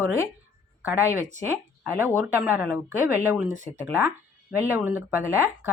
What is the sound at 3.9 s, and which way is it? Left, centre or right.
Speech, centre.